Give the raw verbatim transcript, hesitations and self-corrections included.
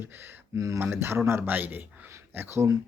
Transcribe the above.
মানে ধারণার বাইরে। এখন।